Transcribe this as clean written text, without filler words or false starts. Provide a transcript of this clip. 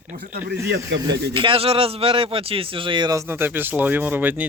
Может, там розетка, блядь, эти. Кажу, розбери, почисть уже і раз на те пішло, йому робити.